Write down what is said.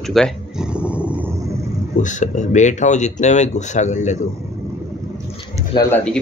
चुका है। गुस्सा बैठा हूँ जितने में गुस्सा कर ले तू। फिलहाल दादी की।